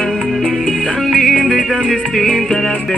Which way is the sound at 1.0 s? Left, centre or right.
Centre.